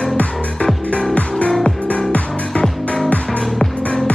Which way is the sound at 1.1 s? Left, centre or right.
Left.